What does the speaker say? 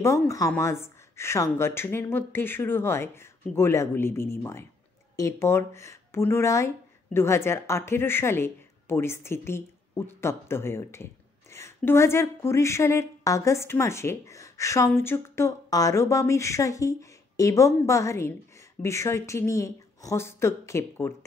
এবং হামাস সংগঠনের মধ্যে শুরু হয় গোলাগুলি বিনিময়। এরপর পুনরায় 2018 সালে পরিস্থিতি উত্তপ্ত হয়ে ওঠে। 2020 সালের আগস্ট মাসে সংযুক্ত আরব আমিরশাহী এবং বাহরিন বিষয়টি নিয়ে হস্তক্ষেপ করতে।